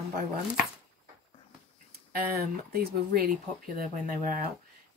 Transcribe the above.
Jumbo ones. These were really popular when they were out.